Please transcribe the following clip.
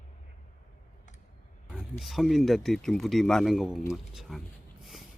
섬인데도 이렇게 물이 많은 거 보면 참.